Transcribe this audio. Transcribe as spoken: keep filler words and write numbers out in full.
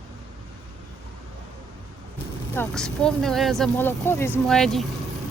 Так, вспомнила я за молоко, візьму Еді.